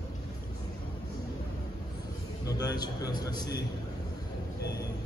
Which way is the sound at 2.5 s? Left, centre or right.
Centre.